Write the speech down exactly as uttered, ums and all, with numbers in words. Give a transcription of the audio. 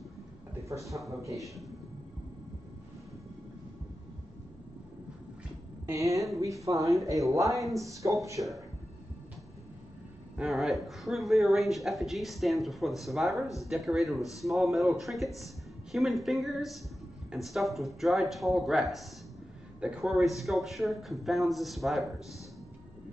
At the first hunt location. And we find a lion sculpture. All right, crudely arranged effigy stands before the survivors, decorated with small metal trinkets, human fingers, and stuffed with dried tall grass. The quarry sculpture confounds the survivors.